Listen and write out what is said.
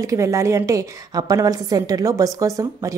వెళ్ళాలి అంటే అప్పనవలస సెంటర్లో బస్సు కోసం మరియు.